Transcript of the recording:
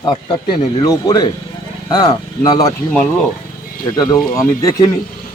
তারটা টেনে নিল উপরে, হ্যাঁ, না লাঠি মারলো, এটা তো আমি দেখিনি।